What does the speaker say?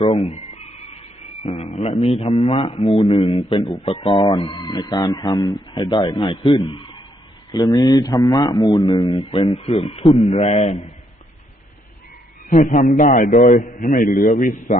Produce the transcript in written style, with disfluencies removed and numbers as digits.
รง และมีธรรมะหมู่หนึ่งเป็นอุปกรณ์ในการทำให้ได้ง่ายขึ้น และมีธรรมะหมู่หนึ่งเป็นเครื่องทุ่นแรง ให้ทำได้โดยไม่เหลือวิสั